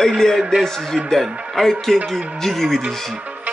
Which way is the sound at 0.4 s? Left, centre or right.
Centre.